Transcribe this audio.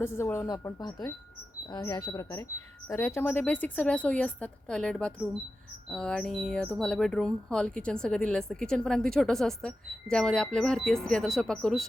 थोडंसं जवळून आपण पाहतोय हे अशा प्रकारे. तर याच्यामध्ये बेसिक सगळ्या सोयी असतात, टॉयलेट, बाथरूम आणि तुम्हाला bedroom, hall, kitchen सगळं दिलेलं असतं. किचन पण अगदी छोटंसं असतं, ज्यामध्ये आपल्या भारतीय स्त्रिया तर स्वयंपाक करूच.